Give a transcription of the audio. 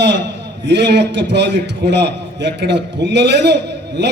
ఏ ఒక్క ప్రాజెక్ట్ కూడా ఎక్కడ కుంగలేదు.